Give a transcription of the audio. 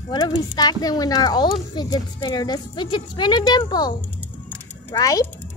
What if we stack them with our old fidget spinner, this fidget spinner dimple, right?